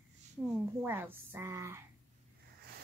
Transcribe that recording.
Who else?